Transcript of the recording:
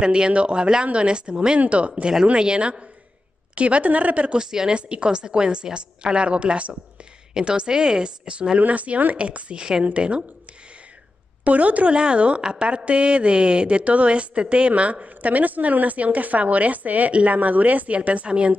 Aprendiendo o hablando en este momento de la luna llena, que va a tener repercusiones y consecuencias a largo plazo. Entonces, es una lunación exigente, ¿no? Por otro lado, aparte de todo este tema, también es una lunación que favorece la madurez y el pensamiento.